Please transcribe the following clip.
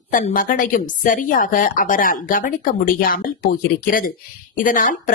தன் மகனையும் சரியாக அவரால் கவனிக்க முடியாமல் போயிருக்கிறது. இதனால்